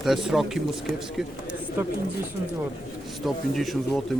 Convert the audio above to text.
Te sroki moskiewskie? 150 zł. 150 zł.